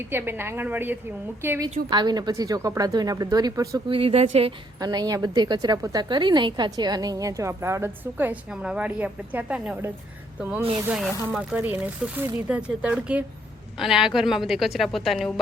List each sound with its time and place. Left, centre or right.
0.1 s a woman's voice: centre